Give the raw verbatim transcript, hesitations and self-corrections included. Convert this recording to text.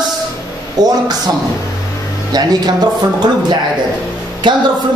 ونقسم، يعني كنضرب في المقلوب ديال العدد، كنضرب في.